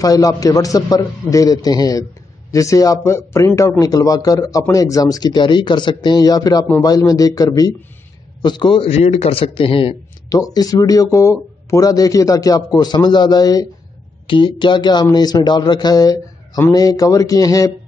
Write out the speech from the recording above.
File आपके WhatsApp पर दे देते हैं, जिसे आप प्रिंट आउट निकलवा कर अपने एग्ज़ाम्स की तैयारी कर सकते हैं या फिर आप मोबाइल में देखकर भी उसको रीड कर सकते हैं। तो इस वीडियो को पूरा देखिए ताकि आपको समझ आ जाए कि क्या क्या हमने इसमें डाल रखा है। हमने कवर किए हैं।